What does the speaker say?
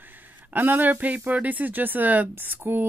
Another paper, this is just a school